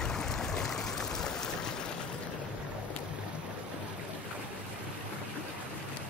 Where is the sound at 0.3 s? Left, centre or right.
Left.